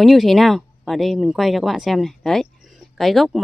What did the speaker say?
Như thế nào. Ở đây mình quay cho các bạn xem này. Đấy, cái gốc.